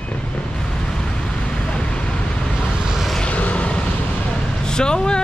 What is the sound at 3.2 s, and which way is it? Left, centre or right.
Vehicle, left.